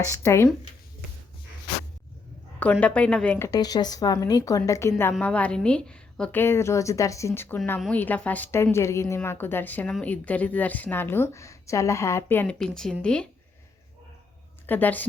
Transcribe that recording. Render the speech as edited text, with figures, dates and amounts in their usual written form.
First time కొండపైన వెంకటేశ్వర స్వామిని, కొండ కింద అమ్మవారిని ఒకే రోజు దర్శించుకున్నాము. ఇలా ఫస్ట్ టైం జరిగింది మాకు దర్శనం, ఇద్దరి దర్శనాలు. చాలా హ్యాపీ అనిపించింది. దర్శనం.